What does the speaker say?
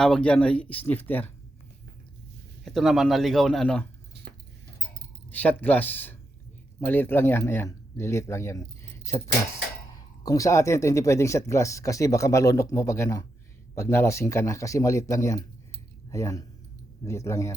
Tawag dyan ay snifter. Ito naman naligaw na ano, shot glass. Maliit lang yan, ayan, liliit lang yan. Shot glass. Kung sa atin ito hindi pwedeng shot glass kasi baka malunok mo pag ano, pag nalasing ka na kasi maliit lang yan. Ayan, maliit lang yan.